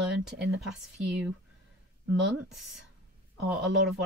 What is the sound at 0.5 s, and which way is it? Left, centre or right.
Speech, centre.